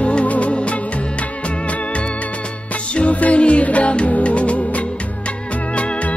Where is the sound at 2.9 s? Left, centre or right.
Left.